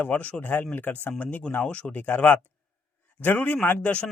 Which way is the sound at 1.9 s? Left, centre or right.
Left.